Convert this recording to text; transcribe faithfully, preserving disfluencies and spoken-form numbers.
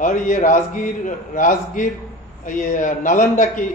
और ये राजगीर राजगीर ये नालंदा की।